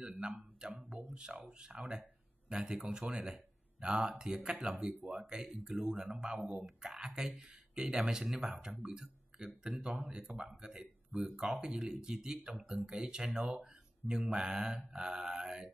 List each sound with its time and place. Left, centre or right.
0.2 s speech: centre
0.7 s music: centre
1.1 s speech: centre